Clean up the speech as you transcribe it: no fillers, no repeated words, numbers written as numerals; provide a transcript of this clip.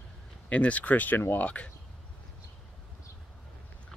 in this Christian walk.